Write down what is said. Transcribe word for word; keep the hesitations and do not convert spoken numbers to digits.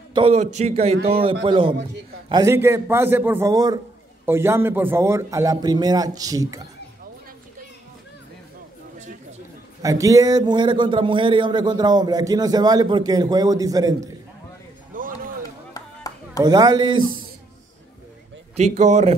Todo chicas y todo después los hombres. Así que pase por favor o llame por favor a la primera chica. Aquí es mujeres contra mujeres y hombres contra hombres. Aquí no se vale porque el juego es diferente. Odalis, Tico.